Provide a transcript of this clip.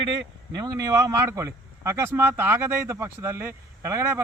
ನಿಮಗೆ ನೀವಾಗ ಮಾಡ್ಕೊಳ್ಳಿ. ಅಕಸ್ಮಾತ್ ಆಗದೇ ಇದ್ದ ಪಕ್ಷದಲ್ಲಿ ಕೆಳಗಡೆ.